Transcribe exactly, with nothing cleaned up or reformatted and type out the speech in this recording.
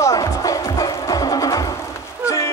Two.